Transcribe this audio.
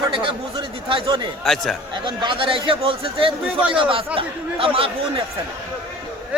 টাকা মজুরি দিতে হয় জনে। আচ্ছা। এখন বাজারে এসে বলছে যে 200 টাকা বাস্তা, তা মা বোন নিচ্ছে না।